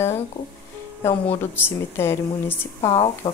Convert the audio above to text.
Branco é o muro do cemitério municipal, que é o